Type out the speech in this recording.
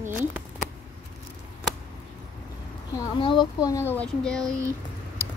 Me. Yeah, I'm gonna look for another legendary.